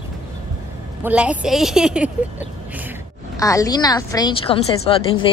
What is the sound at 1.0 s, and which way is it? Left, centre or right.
A woman's voice, centre.